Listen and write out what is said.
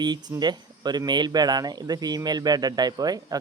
പീച്ചിന്റെ ഒരു മെയിൽ ബേഡാണ്. ഇത് female bird ഡെഡായി പോയി.